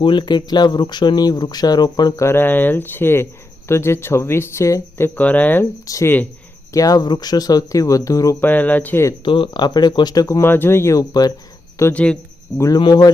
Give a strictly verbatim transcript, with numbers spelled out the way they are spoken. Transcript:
કુલ કેટલા વૃક્ષોની વૃક્ષારોપણ કરાયેલ છે? તો જે છવ્વીસ છે તે કરાયેલ છે. કયા વૃક્ષો સૌથી વધુ રોપાયેલા છે? તો આપણે કોષ્ટકમાં જોઈએ ઉપર, તો જે ગુલમોહર.